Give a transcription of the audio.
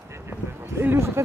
Илюша.